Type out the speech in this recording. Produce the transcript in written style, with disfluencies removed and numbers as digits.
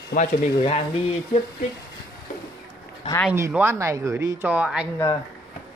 Hôm nay chuẩn bị gửi hàng đi chiếc kích 2000W này gửi đi cho anh.